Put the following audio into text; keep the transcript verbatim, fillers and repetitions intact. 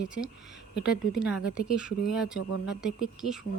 এটা দুদিন আগে থেকে শুরু হয়ে আর জগন্নাথ দেবকে কি সুন্দর।